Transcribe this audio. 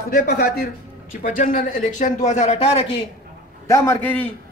خدای په خاطر چې په جنرال الیکشن 2018 کې دا مرګري.